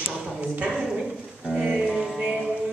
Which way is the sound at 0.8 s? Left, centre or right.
Centre.